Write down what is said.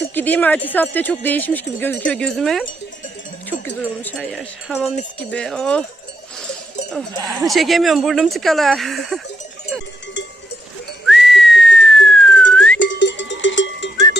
Gideyim, ertesi haftaya çok değişmiş gibi gözüküyor gözüme. Çok güzel olmuş her yer. Hava mis gibi. Oh. Oh. Çekemiyorum, burnum tıkalı.